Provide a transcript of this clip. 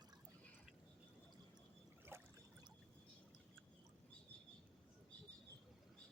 (no speech)